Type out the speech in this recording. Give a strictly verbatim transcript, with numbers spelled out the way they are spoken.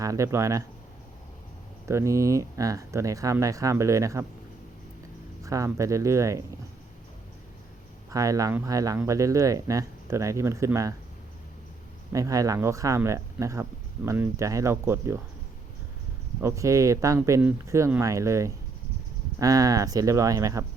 เรียบร้อยนะ ตัวนี้ อ่า ตัวไหนข้ามได้ข้ามไปเลยนะครับ ข้ามไปเรื่อยๆ ภายหลังภายหลังไปเรื่อยๆ นะ ตัวไหนที่มันขึ้นมา ไม่ภายหลังก็ข้ามแหละนะครับ มันจะให้เรากดอยู่ โอเค ตั้งเป็นเครื่องใหม่เลย อ่า เสร็จเรียบร้อยเห็นไหมครับ